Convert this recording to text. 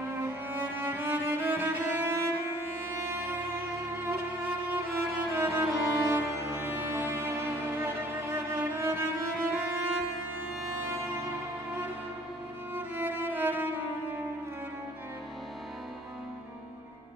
(no speech)